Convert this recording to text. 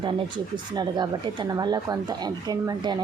అనేది చూపిస్తున్నాడు కాబట్టి తన వల్ల కొంత ఎంటర్టైన్మెంట్ అనేది.